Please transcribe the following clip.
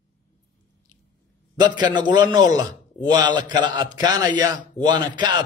Dadka nagula noolla waa la kala adkaanayaa, waana ka.